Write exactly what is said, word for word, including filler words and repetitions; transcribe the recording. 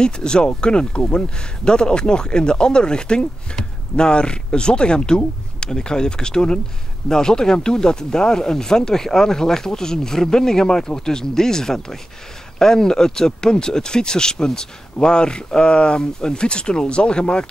Niet zou kunnen komen, dat er alsnog in de andere richting naar Zottegem toe, en ik ga het even tonen, naar Zottegem toe, dat daar een ventweg aangelegd wordt, dus een verbinding gemaakt wordt tussen deze ventweg en het punt, het fietserspunt, waar uh, een fietserstunnel zal gemaakt